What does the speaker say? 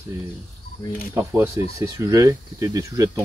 Oui, parfois ces sujets qui étaient des sujets de